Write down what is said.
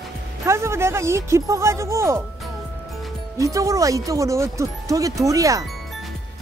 가서 내가 이 깊어가지고 이쪽으로 와, 이쪽으로. 저기 돌이야.